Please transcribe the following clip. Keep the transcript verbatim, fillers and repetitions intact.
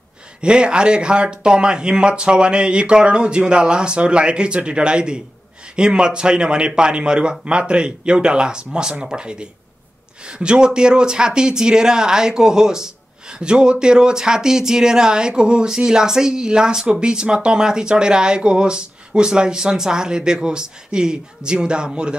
हे आर्यघाट, तमा हिम्मत छ भने यी करोडौँ जिउँदा लासहरूलाई एकैचोटि डढाइदे। हिम्मत छैन भने पानी मरुवा मात्रै एउटा लास मसँग पठाइदे। जो तेरो छाती चिरेर आएको होस्, जो तेरो छाती चिरेर आएको होस्, यी लासै लासको बीचमा तमाथि चढेर आएको होस्, उसलाई संसारले देखोस् यी जिउँदा मुर्दा।